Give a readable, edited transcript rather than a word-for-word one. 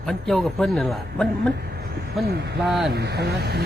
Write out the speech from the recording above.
มันเกี่ยวกับเพิ่นนั่นล่ะ มันว่าอั่นพระราชิ